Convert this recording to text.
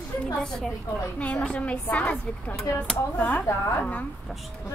Nie da się. No i możemy iść same z Wiktorią. Tak? No. Proszę.